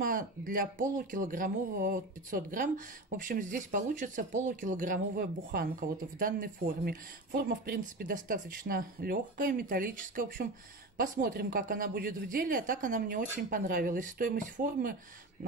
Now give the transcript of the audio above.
Для полукилограммового, вот 500 грамм. В общем, здесь получится полукилограммовая буханка вот в данной форме. Форма, в принципе, достаточно легкая, металлическая. В общем, посмотрим, как она будет в деле. А так она мне очень понравилась. Стоимость формы